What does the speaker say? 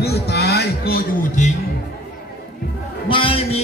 หรือตายก็อยู่จริง ไม่มี